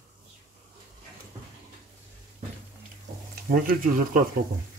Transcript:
Смотрите, жирка сколько.